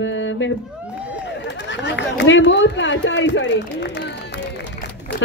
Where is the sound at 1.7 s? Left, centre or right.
Left.